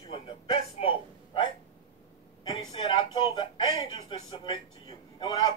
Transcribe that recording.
You in the best mode, right? And he said, I told the angels to submit to you. And when I